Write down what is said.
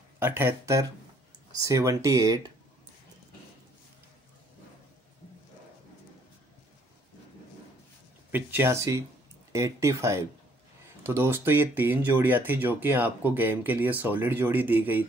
78, 78, 85, 85। तो दोस्तों ये तीन जोड़ियां थी जो कि आपको गेम के लिए सॉलिड जोड़ी दी गई।